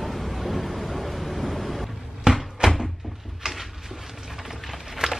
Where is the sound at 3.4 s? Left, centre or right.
Centre.